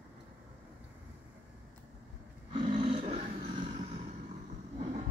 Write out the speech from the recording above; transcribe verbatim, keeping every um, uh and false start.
(no speech)